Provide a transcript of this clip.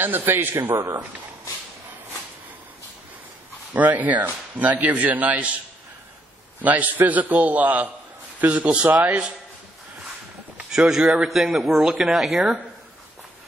And the phase converter right here. And that gives you a nice physical size. Shows you everything that we're looking at here.